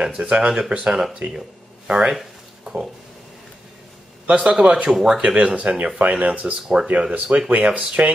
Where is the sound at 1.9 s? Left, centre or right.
Centre.